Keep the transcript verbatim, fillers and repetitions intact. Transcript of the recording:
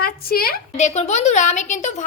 দেখুন বন্ধুরা, আমি কিন্তু।